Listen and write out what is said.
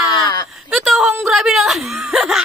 Ito, kung grabe na.